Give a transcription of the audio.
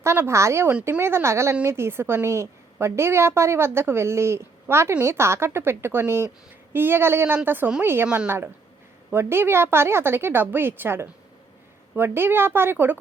తన భార్య ఒంటి మీద నగలన్నీ తీసుకొని వడ్డీ వ్యాపారి వద్దకు వెళ్ళి వాటిని తాకట్టు పెట్టుకొని ఇయ్యగలిగినంత సొమ్ము ఇయ్యమన్నాడు. వడ్డీ వ్యాపారి అతడికి డబ్బు ఇచ్చాడు. వడ్డీ వ్యాపారి కొడుకు.